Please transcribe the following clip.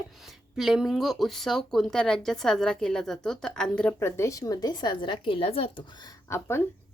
Flamingo उत्सव कोणत्या राज्यात साजरा केला जातो? तर आंध्र प्रदेशमध्ये साजरा केला जातो. आपण.